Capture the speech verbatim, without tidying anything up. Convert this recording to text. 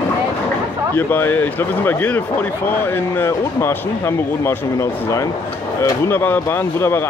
Hier bei, ich glaube, wir sind bei Gilde vierundvierzig in äh, Othmarschen, Hamburg-Othmarschen, um genau zu sein. Äh, wunderbare Bahn, wunderbare